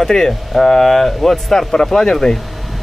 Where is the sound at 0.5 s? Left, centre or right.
Centre.